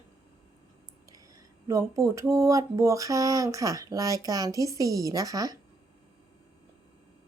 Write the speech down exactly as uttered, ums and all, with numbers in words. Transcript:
หลวงปู่ทวดบัวข้างค่ะ รายการที่สี่นะคะ